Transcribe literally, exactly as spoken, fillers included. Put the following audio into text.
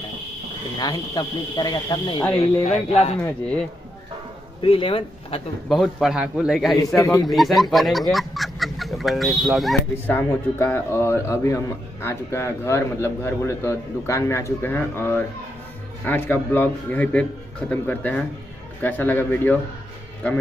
तो ninth complete करेगा तब नहीं। अरे इलेवन क्लास में है जी। तो इलेवन हाँ तो बहुत पढ़ाकू लड़का, ये सब हम ट्यूशन पढ़ेंगे तो बने ब्लॉग में। अभी शाम हो चुका है और अभी हम आ चुके हैं घर, मतलब घर बोले तो दुकान में आ चुके हैं। और आज का ब्लॉग यहीं पे ख़त्म करते हैं। तो कैसा लगा वीडियो?